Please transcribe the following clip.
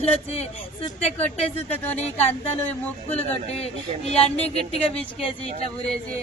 వచ్చి సుత్తె కొట్టే సుత్తతోని కంతలు ముక్కులు కొట్టి ఇవన్నీ గట్టిగా బిసికేసి ఇట్లా ఊరేసి.